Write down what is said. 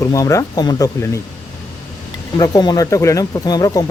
করবো। আমরা কমনটা খুলে নিই, আমরা কমন ওয়্যারটা খুলে নিই। প্রথমে আমরা।